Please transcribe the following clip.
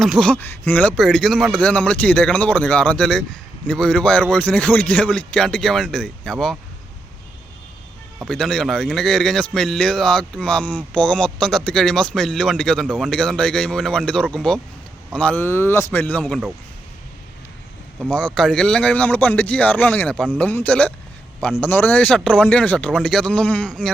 അപ്പോൾ നിങ്ങളെ പേടിക്കൊന്നും വേണ്ടത്, നമ്മൾ ചെയ്തേക്കണമെന്ന് പറഞ്ഞു. കാരണം വെച്ചാൽ ഇനിയിപ്പോൾ ഒരു ഫയർ ഫോഴ്സിനൊക്കെ വിളിക്കാണ്ടിരിക്കാൻ വേണ്ടിയിട്ട്. അപ്പോൾ ഇതാണ് കണ്ടോ, ഇങ്ങനെ കയറി കഴിഞ്ഞാൽ സ്മെല്ല്, ആ പുക മൊത്തം കത്തിക്കഴിയുമ്പോൾ സ്മെല്ല് വണ്ടിക്കകത്തുണ്ടാവും. വണ്ടിക്കകത്തുണ്ടായി കഴിയുമ്പോൾ പിന്നെ വണ്ടി തുറക്കുമ്പോൾ നല്ല സ്മെല്ല് നമുക്കുണ്ടാവും. നമ്മൾ കഴുകലെല്ലാം കഴിയുമ്പോൾ നമ്മൾ പണ്ട് ചെയ്യാറുള്ളതാണ് ഇങ്ങനെ. പണ്ടും ചില പണ്ടെന്ന് പറഞ്ഞാൽ ഷട്ടർ വണ്ടിയാണ്. ഷട്ടർ വണ്ടിക്കകത്തൊന്നും ഇങ്ങനെ.